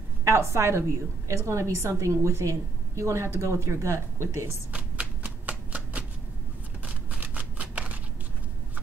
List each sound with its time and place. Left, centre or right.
0.2 s a woman's voice: right
4.7 s a sound: right
6.8 s shuffling cards: right